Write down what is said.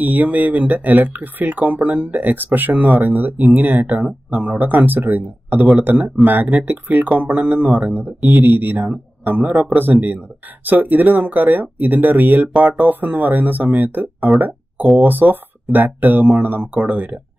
EM വേവിന്റെ electric field കോമ്പണന്റിന്റെ expression എന്ന് പറയുന്നത് ഇങ്ങനെയായിട്ടാണ് നമ്മളിവിടെ കൺസിഡർ ചെയ്യുന്നത്. അതുപോലെ തന്നെ magnetic field component എന്ന് പറയുന്നത് ഈ രീതിയിലാണ് നമ്മൾ റെപ്രസെന്റ് ചെയ്യുന്നത്. സോ ഇതിൽ നമുക്കറിയാം ഇതിന്റെ real part of എന്ന് പറയുന്ന സമയത്ത് അവിടെ cos of that term ആണ് നമുക്കവിടെ വരിക.